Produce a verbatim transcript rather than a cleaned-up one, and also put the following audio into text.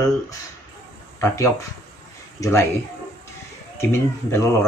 Thirty of July kimin belolo.